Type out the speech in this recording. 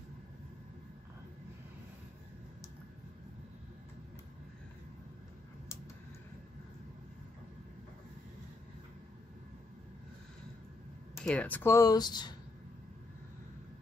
Okay, that's closed.